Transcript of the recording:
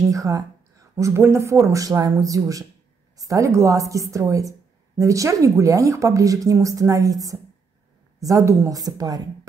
Жениха. Уж больно форма шла ему дюже. Стали глазки строить, на вечерних гуляниях поближе к нему становиться. Задумался парень.